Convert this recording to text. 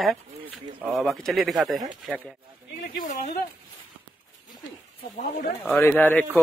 है। और बाकी चलिए दिखाते हैं क्या क्या है। और इधर एक।